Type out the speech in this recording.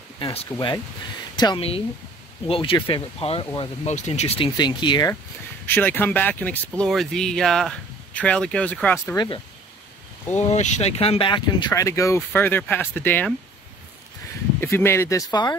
Ask away. Tell me, what was your favorite part or the most interesting thing here? Should I come back and explore the trail that goes across the river? Or should I come back and try to go further past the dam? If you've made it this far,